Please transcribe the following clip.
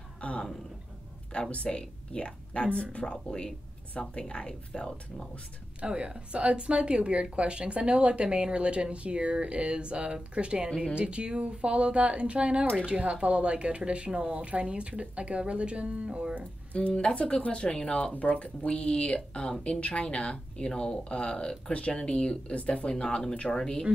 I would say, yeah, that's probably something I felt most. Oh yeah. So this might be a weird question because I know like the main religion here is Christianity. Did you follow that in China, or did you follow like a traditional Chinese like a religion or? That's a good question. You know, Brooke, we in China, Christianity is definitely not the majority.